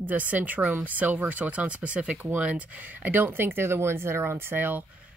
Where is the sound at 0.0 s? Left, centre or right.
Right.